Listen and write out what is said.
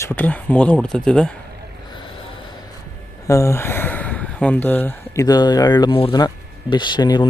ಬಿಟ್ರೆ ಮುಗ್ದು ಬಿಡ್ತೈತಿ ಇದು. ಒಂದು ಇದು 2-3 ದಿನ ಬಿಸಿ ನೀರು.